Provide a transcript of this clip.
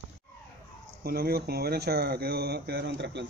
Bueno amigos, como verán ya quedaron trasplantados.